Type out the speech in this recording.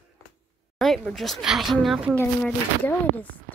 Alright, we're just packing up and getting ready to go. It is